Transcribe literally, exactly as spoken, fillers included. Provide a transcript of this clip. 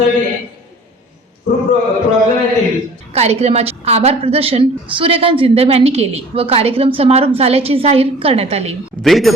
खूप प्रॉब्लेम येतील. कार्यक्रमाचे आभार प्रदर्शन सूर्यकांत जिंदम यांनी केले व कार्यक्रम समारोप झाल्याचे जाहीर करण्यात आले. वेद.